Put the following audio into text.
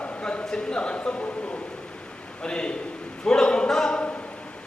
ఒక చిన్న రక్తపోటు మరి చూడకుండా.